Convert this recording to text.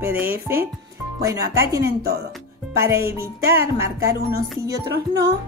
PDF. Bueno, acá tienen todo. Para evitar marcar unos sí y otros no,